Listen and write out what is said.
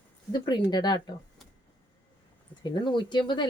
ഇത് പ്രിന്റഡാ കേട്ടോ. പിന്നെ 150.